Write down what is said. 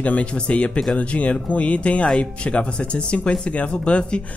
Antigamente você ia pegando dinheiro com o item, aí chegava a 750, você ganhava o buff.